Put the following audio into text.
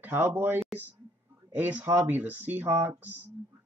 Cowboys. Ace Hobby, the Seahawks.